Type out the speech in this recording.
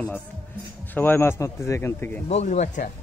মাছ, সবাই মাছ মারতেছে এখান থেকে। বকরি বাচ্চা।